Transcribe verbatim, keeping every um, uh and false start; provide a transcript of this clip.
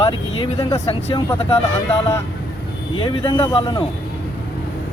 వారికి ఏ విధంగా సంక్షేమ పథకాలు అందాలా, ఏ విధంగా వాళ్ళను.